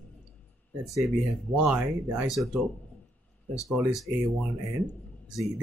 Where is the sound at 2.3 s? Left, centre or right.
Centre.